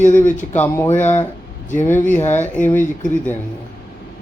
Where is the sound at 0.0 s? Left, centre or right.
Left.